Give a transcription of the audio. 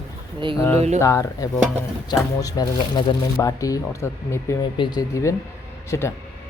এইগুলো হইলো তার এবং চামচ, মেজারমেন্ট বাটি, অর্থাৎ মেপে মেপে যে দিবেন সেটা।